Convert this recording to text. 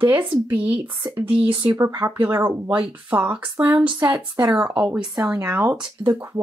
This beats the super popular White Fox lounge sets that are always selling out. The